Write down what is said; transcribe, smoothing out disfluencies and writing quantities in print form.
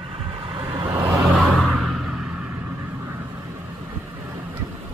(no speech)